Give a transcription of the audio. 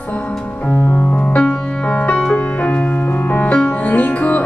אני.